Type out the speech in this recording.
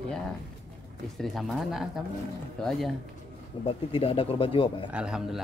Ya, istri sama anak kami, itu aja. Berarti tidak ada korban jiwa, Pak ya? Alhamdulillah.